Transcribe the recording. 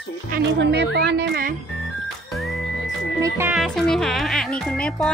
อันนี้คุณแม่ป้อนได้ไหม ไม่กล้าใช่ไหมคะอ่ะนี่คุณแม่ป้อน